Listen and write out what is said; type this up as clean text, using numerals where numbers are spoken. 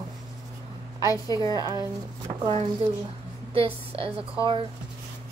I figure I'm going to do this as a card.